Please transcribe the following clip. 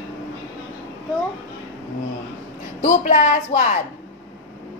2. 2 plus 1.